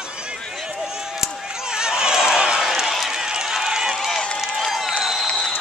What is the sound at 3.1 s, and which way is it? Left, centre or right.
Run, centre.